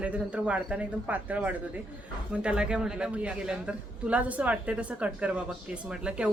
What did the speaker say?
नंतर वाढताना एकदम पातळ वाढत होते. मग त्याला काय म्हटलं, भैया गेल्यानंतर तुला जसं वाटतंय तसं कट कर बाबा केस म्हटलं.